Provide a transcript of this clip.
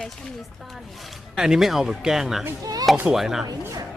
Fashionista นี่ อันนี้ไม่เอาแบบแกล้งนะ เอาสวยนะ เนี่ย